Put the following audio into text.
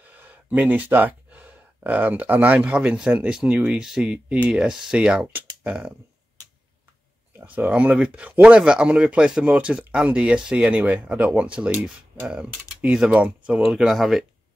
Ministack, and I'm having sent this new ESC out. So I'm gonna I'm gonna replace the motors and ESC anyway. I don't want to leave either on, so we're gonna have it.